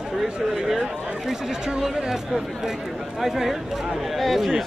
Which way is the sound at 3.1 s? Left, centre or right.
Centre.